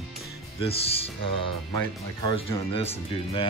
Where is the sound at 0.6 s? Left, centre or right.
Centre.